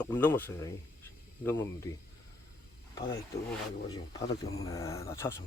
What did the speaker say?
조금 넘었어요. 넘었는데 바닥이 뜨거워가지고 지금 바닥 때문에 나 찼습니다.